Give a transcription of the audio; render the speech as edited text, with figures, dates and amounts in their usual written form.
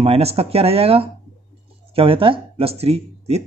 Minus का क्या रह जाएगा, क्या हो जाता है +3, तो ये।